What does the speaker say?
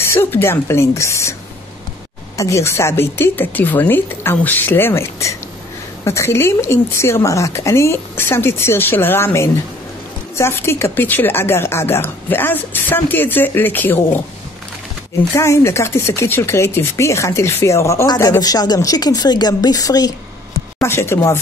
Soup dumplings. הגרסה הביתית, הטבעונית, המושלמת. מתחילים עם ציר מרק. אני שמתי ציר של ראמן. הוספתי כפית של אגר אגר, ואז שמתי את זה לקירור. בינתיים לקחתי שקית של Creative Pea, הכנתי לפי ההוראות. אגב, אפשר גם chicken free, גם beef free, מה שאתם אוהבים.